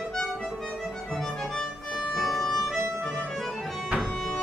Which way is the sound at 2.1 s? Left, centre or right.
Centre.